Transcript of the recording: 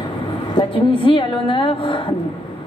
La Tunisie a l'honneur.